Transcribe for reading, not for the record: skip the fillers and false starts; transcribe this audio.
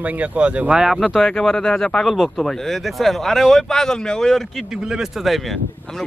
ভাঙ্গা কোয়া যাবে। ভাই আপনি তো একেবারে দেখা যায় পাগল ভক্ত ভাই। এই দেখছেন, আরে ওই পাগল মিয়া, ওই ওর কিডনি খুলে বেচতে যায় মিয়া। আমরা।